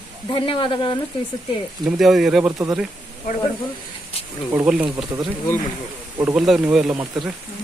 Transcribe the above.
ಧನ್ಯವಾದಗಳನ್ನು ತಿಳಿಸುತ್ತೇವೆ. ನಿಮ್ದು ಯಾವ ಏರಿಯಾ ಬರ್ತದ ರೀ? ಒಡಗೋಲ್ ನಿಮ್ದು ಬರ್ತದ ರೀ? ಒಡಗೋಲ್ದಾಗ ನೀವು ಎಲ್ಲ ಮಾಡ್ತೀರಿ?